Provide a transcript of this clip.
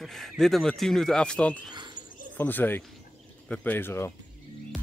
Dit op maar 10 minuten afstand van de zee bij Pesaro.